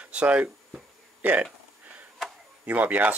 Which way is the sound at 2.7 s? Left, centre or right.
Right.